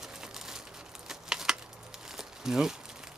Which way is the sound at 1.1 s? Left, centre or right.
Centre.